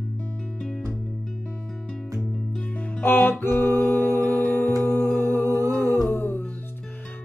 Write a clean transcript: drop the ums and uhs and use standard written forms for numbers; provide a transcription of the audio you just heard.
August.